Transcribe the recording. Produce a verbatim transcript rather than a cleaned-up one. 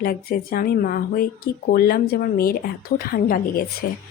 লাগছে যে আমি মা হয়ে কি করলাম যে আমার মেয়ের এত ঠান্ডা লেগেছে।